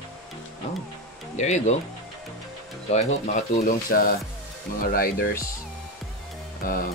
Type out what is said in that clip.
Oh, there you go. So I hope makatulong sa mga riders.